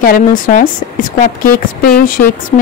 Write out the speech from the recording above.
Caramel sauce. इसको आप cakes पे, शेक्स में।